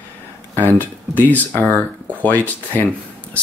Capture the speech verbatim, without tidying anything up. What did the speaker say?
And these are quite thin.